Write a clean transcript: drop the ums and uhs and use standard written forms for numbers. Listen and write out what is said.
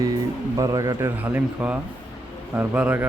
বাররাঘাটের হালিম খাওয়া। আর বাররাঘাট।